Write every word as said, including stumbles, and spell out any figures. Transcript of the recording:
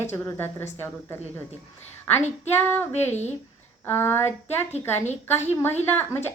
विरोधात रस्त्यावर उतरलेले होते. आणि त्यावेळी त्या ठिकाणी काही महिला म्हणजे.